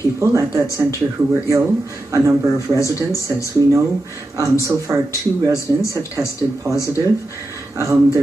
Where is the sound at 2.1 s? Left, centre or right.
Right.